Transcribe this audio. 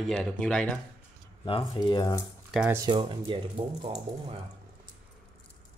Về được nhiêu đây đó. Đó thì Casio em về được 4 con 4 màu.